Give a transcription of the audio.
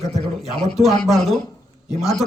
ಕಥೆಗಳು ಯಾವತ್ತೂ ಆಗಬಾರ್ದು. ಈ ಮಾತು.